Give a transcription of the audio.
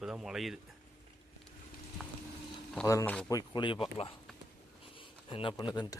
இப்போ தான் முளையுது. முதல்ல நம்ம போய் கோழியை பார்க்கலாம் என்ன பண்ணுதுன்ட்டு.